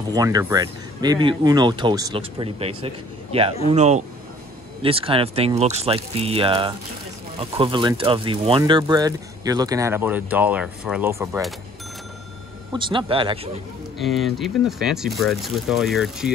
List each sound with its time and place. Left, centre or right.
0.1 s a man's voice: centre
12.7 s speech: centre
13.9 s speech: centre